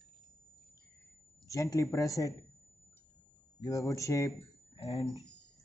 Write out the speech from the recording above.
Gently press it, give a good shape, and